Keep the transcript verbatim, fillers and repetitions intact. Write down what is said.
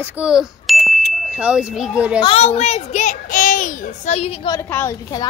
School. Always be good at school. Always get A's so you can go to college because I.